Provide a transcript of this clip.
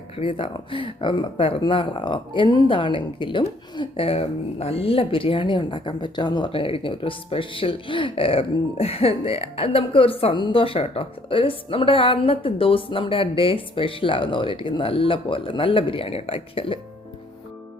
ബക്രീദാവാം, പിറന്നാളാവാം, എന്താണെങ്കിലും നല്ല ബിരിയാണി ഉണ്ടാക്കാൻ പറ്റുകയെന്ന് പറഞ്ഞു കഴിഞ്ഞാൽ ഒരു സ്പെഷ്യൽ നമുക്കൊരു സന്തോഷം കേട്ടോ. ഒരു നമ്മുടെ അന്നത്തെ ദിവസം, നമ്മുടെ ആ ഡേ സ്പെഷ്യലാകുന്ന പോലെ ഇരിക്കും നല്ല പോലെ നല്ല ബിരിയാണി ഉണ്ടാക്കിയാൽ.